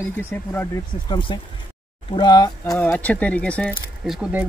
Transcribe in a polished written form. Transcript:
तरीके से पूरा ड्रिप सिस्टम से पूरा अच्छे तरीके से इसको देख।